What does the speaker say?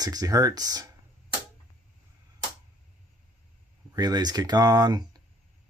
60 hertz. Relays kick on.